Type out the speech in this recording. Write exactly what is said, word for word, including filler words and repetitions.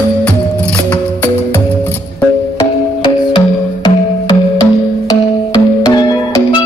(no speech)